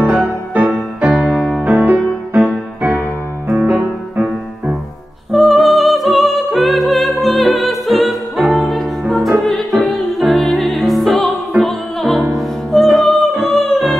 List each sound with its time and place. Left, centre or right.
0.1 s music: right
0.7 s music: centre
1.3 s music: centre
1.6 s music: right
5.3 s music: centre